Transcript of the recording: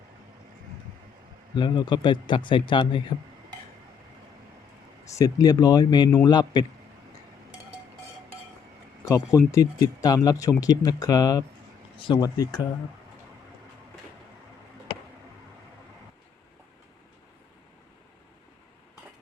แล้วเราก็ไปตักใส่จานเลยครับ เสร็จเรียบร้อยเมนูลาบเป็ด ขอบคุณที่ติดตามรับชมคลิปนะครับ สวัสดีครับ